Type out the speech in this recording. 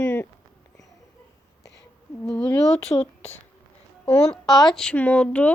Bluetooth on aç modu.